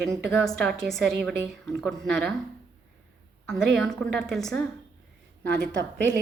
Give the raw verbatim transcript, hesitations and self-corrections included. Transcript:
అర్జెంటుగా స్టార్ట్ చేశారు ఈవిడి అనుకుంటున్నారా? అందరూ ఏమనుకుంటారు తెలుసా? నాది తప్పే.